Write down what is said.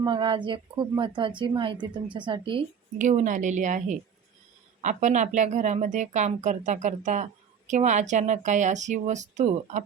मग आज एक खूप महत्त्वाची माहिती तुमच्यासाठी घेऊन आलेली आहे. आपण आपल्या घरामध्ये काम करता करता किंवा अचानक काही अशी वस्तू.